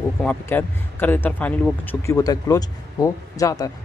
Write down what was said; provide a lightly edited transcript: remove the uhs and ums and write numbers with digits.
वहाँ पे कैद कर देता है। फाइनली वो जो क्यूब होता है क्लोज हो जाता है।